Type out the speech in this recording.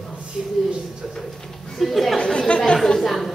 就是在另一半身上。